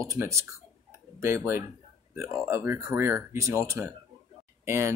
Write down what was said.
Ultimate's Beyblade of your career using Ultimate. And